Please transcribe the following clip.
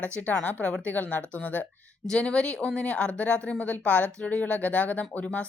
അടച്ചിട്ടാണ് പ്രവൃത്തികൾ നടത്തുന്നത്. ജനുവരി 1-ന് അർദ്ധരാത്രി മുതൽ പാലത്തിലൂടെയുള്ള ഗതാഗതം ഒരു മാസം.